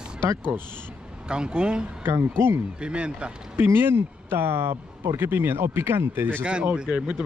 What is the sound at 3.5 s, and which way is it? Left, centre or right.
Speech, right.